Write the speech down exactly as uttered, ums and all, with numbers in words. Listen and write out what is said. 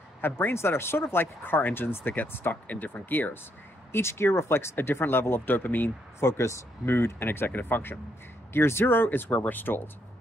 Have brains that are sort of like car engines that get stuck in different gears. Each gear reflects a different level of dopamine, focus, mood, and executive function. Gear zero is where we're stalled.